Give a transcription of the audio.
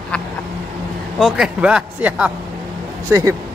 Oke, Mbah, siap. Sip.